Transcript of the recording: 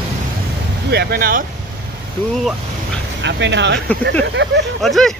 2 half an hour. 2 Half an hour. अझै।